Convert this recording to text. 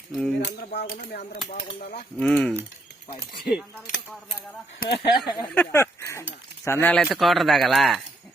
మీరందరూ బాగున్నా, మీ అందరం బాగుండాలా? సందాలైతే కోటర్ తాగలా.